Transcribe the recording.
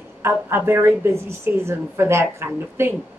A very busy season for that kind of thing.